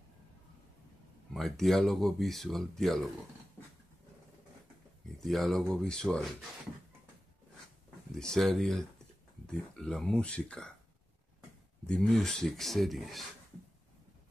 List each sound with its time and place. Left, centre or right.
1.3 s speech: centre
5.2 s speech: centre
8.1 s speech: centre
11.8 s speech: centre